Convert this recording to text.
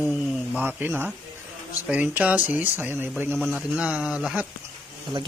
Makina. Saka yung chassis, ayan, ibalik naman natin na lahat. Lalagyan.